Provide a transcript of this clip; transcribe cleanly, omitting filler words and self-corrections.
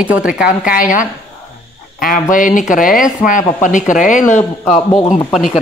ចូលត្រីកោណកែងអត់? អា V នេះការ៉េស្មើប្រព័ន្ធនេះការ៉េលើបូកនឹងប្រព័ន្ធនេះ។